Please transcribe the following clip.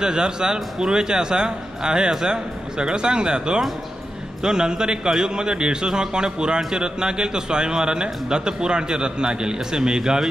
1000 साल पूर्वीचे असा आहे असं सगळं सांगता. तो नंतर एक कळयुगमध्ये 150 कोणी पुराणची रचना केली, तर स्वामी महाराजने दत्त पुराणची रचना केली. असे मेघावी.